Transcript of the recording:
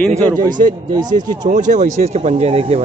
300 रुपये। जैसे जैसे इसकी चोंच है वैसे इसके पंजे हैं, देखिए।